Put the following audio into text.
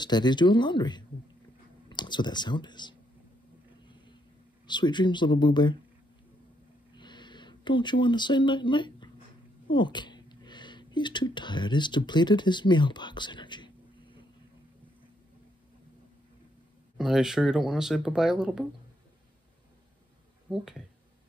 Daddy's doing laundry. That's what that sound is. Sweet dreams, little Boo Bear. Don't you want to say night-night? Okay. He's too tired. He's depleted his meow box energy. Are you sure you don't want to say bye-bye, little boo? Okay.